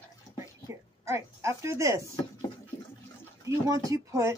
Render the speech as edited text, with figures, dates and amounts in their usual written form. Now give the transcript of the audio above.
Right here. All right, after this, you want to put